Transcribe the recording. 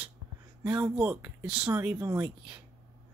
Now look, it's not even like.